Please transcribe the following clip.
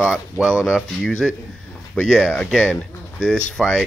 Thought well enough to use it. But yeah, again, this fight.